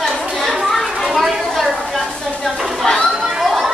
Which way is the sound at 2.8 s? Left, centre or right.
Centre.